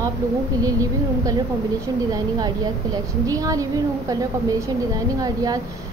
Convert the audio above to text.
आप लोगों के लिए living room colour combination designing ideas collection। जी हाँ, living room colour combination designing ideas।